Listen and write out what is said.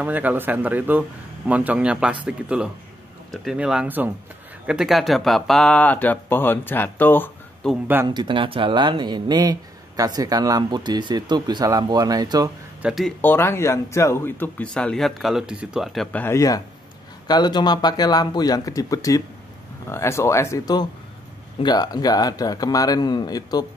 Namanya kalau senter itu moncongnya plastik itu loh. Jadi ini langsung. Ketika ada bapak, ada pohon jatuh, tumbang di tengah jalan, ini kasihkan lampu di situ, bisa lampu warna hijau. Jadi orang yang jauh itu bisa lihat kalau di situ ada bahaya. Kalau cuma pakai lampu yang kedip-kedip, SOS itu nggak ada. Kemarin itu.